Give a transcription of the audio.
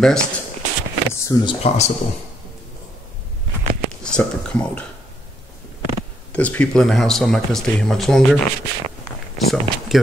Best as soon as possible. Separate commode. There's people in the house, so I'm not going to stay here much longer. So get.